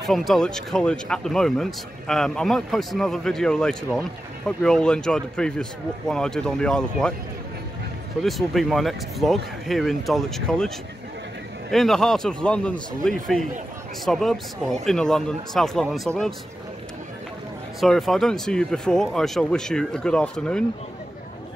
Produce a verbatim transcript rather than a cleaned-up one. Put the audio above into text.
From Dulwich College at the moment. Um, I might post another video later on. Hope you all enjoyed the previous one I did on the Isle of Wight. So this will be my next vlog here in Dulwich College, in the heart of London's leafy suburbs, or inner London, South London suburbs. So if I don't see you before, I shall wish you a good afternoon.